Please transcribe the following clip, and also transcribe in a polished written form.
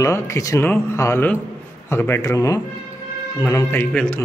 Kitchen, hall, ఒక bedroom. మనం పైకి వెళ్తున్నాం.